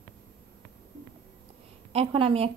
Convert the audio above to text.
এখন আমি।